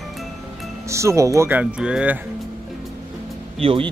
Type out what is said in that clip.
吃火锅感觉有一。